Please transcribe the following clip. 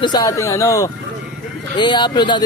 Sa ating ano, i-upload natin.